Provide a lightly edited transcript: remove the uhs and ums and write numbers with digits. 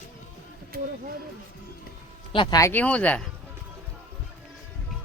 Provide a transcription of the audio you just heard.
એટલે થાકી હું જા.